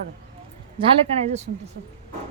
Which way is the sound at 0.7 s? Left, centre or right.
Right.